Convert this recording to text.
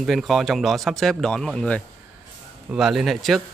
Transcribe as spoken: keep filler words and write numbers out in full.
Viên kho trong đó sắp xếp đón mọi người và liên hệ trước.